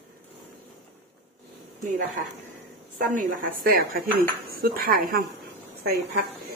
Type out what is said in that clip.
นี่แหละค่ะ ส่ำนี่แหละค่ะ แซ่บค่ะที่นี่ สุดท้ายเฮาใส่ผัก